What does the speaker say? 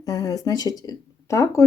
Значить, також.